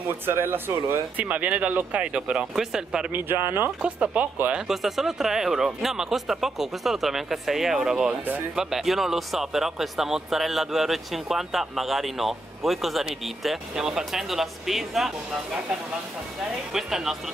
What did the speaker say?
Mozzarella solo, eh? Sì, ma viene dall'Hokkaido però. Questo è il parmigiano. Costa poco, eh? Costa solo 3 euro. No, ma costa poco. Questo lo trovi anche a 6 euro a volte. Sì. Vabbè, io non lo so, però questa mozzarella 2,50 euro magari no. Voi cosa ne dite? Stiamo facendo la spesa con Mangaka 96. Questo è il nostro